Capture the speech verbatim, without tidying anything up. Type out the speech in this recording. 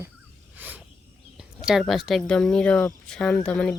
চারপাশটা একদম নীরব শান্ত, মানে।